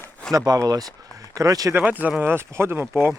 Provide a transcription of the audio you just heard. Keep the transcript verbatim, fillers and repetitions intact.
Набавилось. Коротше, давайте зараз походимо по.